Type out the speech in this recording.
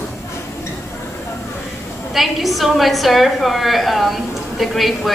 Thank you so much, sir, for the great work.